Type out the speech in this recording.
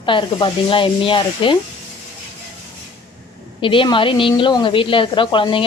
இருக்குது பார்த்தீங்களா, எம்மியாக இருக்குது. இதே மாதிரி நீங்களும் உங்கள் வீட்டில் இருக்கிற குழந்தைங்க.